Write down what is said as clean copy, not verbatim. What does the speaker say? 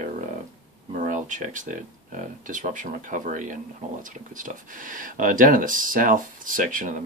Morale checks, their disruption recovery, and all that sort of good stuff. Down in the south section of the